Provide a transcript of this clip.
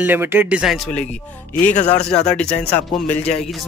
Limited designs मिलेगी, 1000 से ज़्यादा डिज़ाइंस आपको मिल जाएगी।